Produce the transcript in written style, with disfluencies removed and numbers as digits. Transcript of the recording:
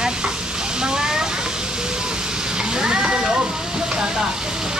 At mga Sa loob, tata.